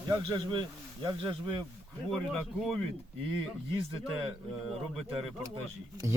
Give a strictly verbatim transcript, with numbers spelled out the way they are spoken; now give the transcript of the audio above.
Як же ж ви, як же ж ви хворі на ковід і їздите, е, робите репортажі?